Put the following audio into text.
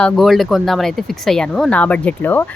Gold కొందామని అయితే fix అయ్యాను నా బడ్జెట్లో.